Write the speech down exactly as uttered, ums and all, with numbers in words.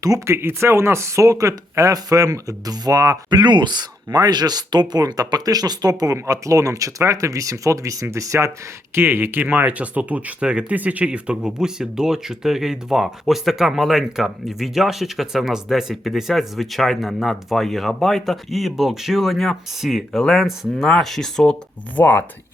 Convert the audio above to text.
Трубки, і це у нас сокет F M два. Майже з топовим та практично з топовим атлоном четвертим вісімсот вісімдесят К, який має частоту чотири тисячі і в турбобусі до чотири і два. Ось така маленька відяшечка, це у нас десять п'ятдесят, звичайна на два гігабайта, і блок живлення Silence на шістсот ват.